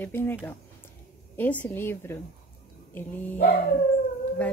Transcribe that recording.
É bem legal. Esse livro, ele vai